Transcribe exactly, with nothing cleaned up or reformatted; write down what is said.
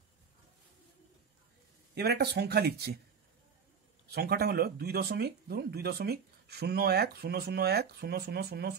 এবার একটা সংখ্যা লিখছি, সংখ্যাটা হলো দুই দশমিক, ধরুন দুই দশমিক শূন্য এক শূন্য শূন্য এক শূন্য শূন্য শূন্য।